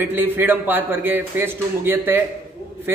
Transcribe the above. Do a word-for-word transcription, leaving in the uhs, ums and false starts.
ಮೆಟ್ಲಿ freedom ಪಾರ್ಕ್ವರೆಗೆ face to ಮುಗಿಯುತ್ತೆ.